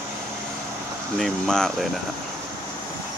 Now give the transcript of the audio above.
นิ่มมากเลยนะฮะ